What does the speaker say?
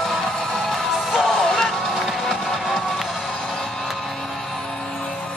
それ。